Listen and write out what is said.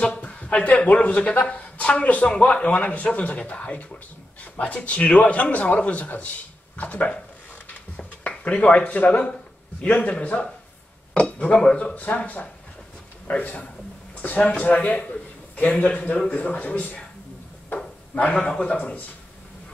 분석할 때 뭘로 분석했다? 창조성과 영원한 기술을 분석했다. 이렇게 볼 수 있습니다. 마치 진리와 형상으로 분석하듯이 같은 말이에요. 그러니까 화이트 철학은 이런 점에서 누가 뭐래도 서양 철학입니다. 화이트 철학은 서양 철학의 개념적 흔적을 그대로 가지고 있어요. 말만 바꿨다 뿐이지.